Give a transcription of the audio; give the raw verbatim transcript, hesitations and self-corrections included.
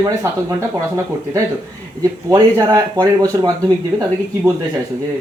মানে সাত আট ঘন্টা পড়াশোনা করতে, তাই তো? এই যে পরে যারা পরের বছর মাধ্যমিক দেবে তাদেরকে কি বলতে চাইছো যে?